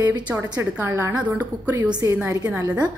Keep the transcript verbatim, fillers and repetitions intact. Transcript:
വേവിച്ചുടച്ചെടുക്കാനുള്ളതാണ്. അതുകൊണ്ട് cooker use ചെയ്യുന്നതായിരിക്കും നല്ലത്.